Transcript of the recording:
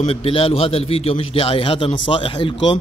ببلال، وهذا الفيديو مش دعاية، هذا نصائح لكم.